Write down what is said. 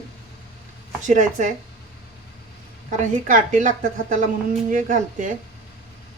चिरायचं आहे, कारण हे काटे लागतात हाताला म्हणून मी हे घालते.